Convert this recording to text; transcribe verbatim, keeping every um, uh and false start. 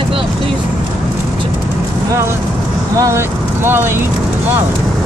Up, please. Marlon, Marlon, Marlon, you, Marlon.